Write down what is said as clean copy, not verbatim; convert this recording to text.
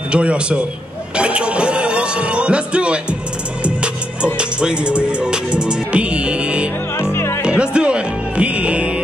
Enjoy yourself. Let's do it. Yeah. Let's do it. Yeah.